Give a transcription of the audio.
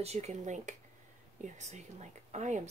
That you can link. Yeah, so you can link. I am